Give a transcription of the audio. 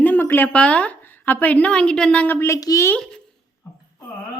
என்ன மக்களே, அப்பா அப்பா என்ன வாங்கிட்டு வந்தாங்க பிள்ளைக்கு? அப்பா.